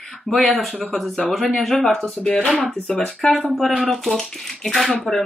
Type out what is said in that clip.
Bo ja zawsze wychodzę z założenia, że warto sobie romantyzować każdą porę roku i każdą porę.